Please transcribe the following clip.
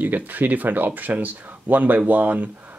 You get three different options, 1 by 1,